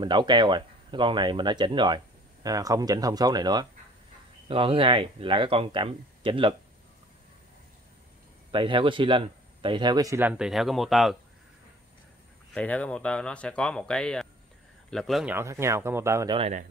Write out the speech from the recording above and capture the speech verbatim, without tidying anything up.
Mình đổ keo rồi, cái con này mình đã chỉnh rồi, à, không chỉnh thông số này nữa. Cái con thứ hai là cái con cảm chỉnh lực, tùy theo cái xi lanh, tùy theo cái xi lanh, tùy theo cái motor, tùy theo cái motor nó sẽ có một cái lực lớn nhỏ khác nhau. Cái motor ở chỗ này nè.